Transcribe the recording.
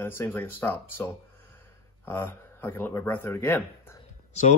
And it seems like it stopped, so I can let my breath out again. So